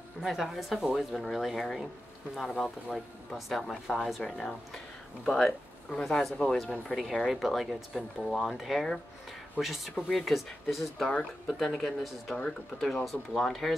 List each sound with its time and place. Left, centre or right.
0.2 s speech: centre
3.3 s speech: centre
5.2 s speech: centre
6.9 s speech: centre